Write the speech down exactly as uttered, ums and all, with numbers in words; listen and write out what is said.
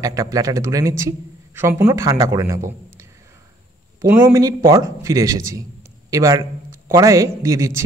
একটা প্ল্যাটারে তুলে নিচ্ছি, সম্পূর্ণ ঠান্ডা করে নেব। পনেরো মিনিট পর ফিরে এসেছি। এবার কড়াইয়ে দিয়ে দিচ্ছি।